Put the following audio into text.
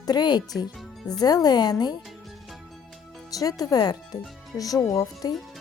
Третій зелений, четвертий жовтий.